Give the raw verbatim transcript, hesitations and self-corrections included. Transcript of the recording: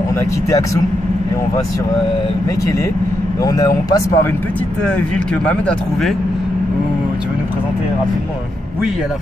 On a quitté Aksum et on va sur euh, Mekele. On, a, on passe par une petite euh, ville que Mohamed a trouvée. Où tu veux nous présenter rapidement, hein? Oui, alors.